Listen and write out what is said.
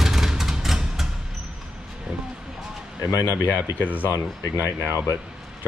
It might not be happy because it's on ignite now, but